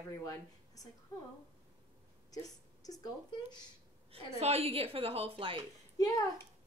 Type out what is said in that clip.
Everyone. I was like, oh, just goldfish? And That's all you get for the whole flight. Yeah.